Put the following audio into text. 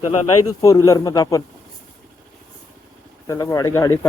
चला लाई four wheeler मध्ये आपण. चला गाडी गाडी.